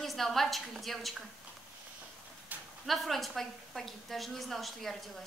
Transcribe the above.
Не знал, мальчик или девочка. На фронте погиб, даже не знал, что я родилась.